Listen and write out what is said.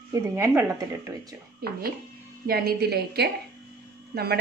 ഇത് ഞാൻ വെള്ളത്തിലിട്ട് വെച്ചു. ഇനി ഞാൻ ഇതിലേക്ക് നമ്മുടെ